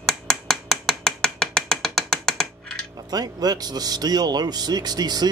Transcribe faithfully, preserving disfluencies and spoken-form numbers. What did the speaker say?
I think that's the Stihl oh sixty.